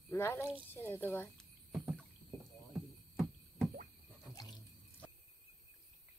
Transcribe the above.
Nói đấy, sẽ được rồi.